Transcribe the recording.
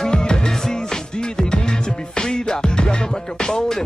We the MCs, indeed, they need to be freed. I grab the microphone and